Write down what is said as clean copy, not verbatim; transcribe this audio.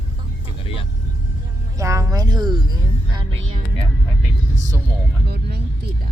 ถึงกันหรือยัง ยังไม่ถึงตอนนี้ยัง เนี่ยไม่ติดชั่วโมงอะ รถแม่งติดอ่ะ